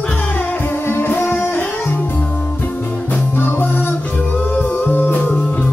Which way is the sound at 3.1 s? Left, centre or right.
Left.